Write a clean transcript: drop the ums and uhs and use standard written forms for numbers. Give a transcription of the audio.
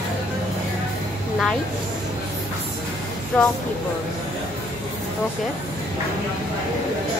Knights, strong keepers. Okay.